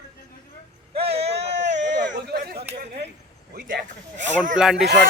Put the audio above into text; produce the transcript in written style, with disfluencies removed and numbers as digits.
এখন plenty shot.